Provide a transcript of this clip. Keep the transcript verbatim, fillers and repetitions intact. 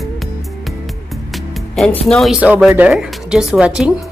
And Snow is over there, just watching.